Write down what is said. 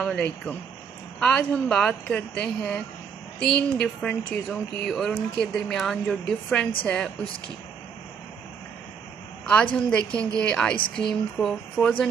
अस्सलामुअलैकुम। आज हम बात करते हैं तीन डिफरेंट चीज़ों की और उनके दरमियान जो डिफरेंस है उसकी। आज हम देखेंगे आइसक्रीम को फ्रोज़न।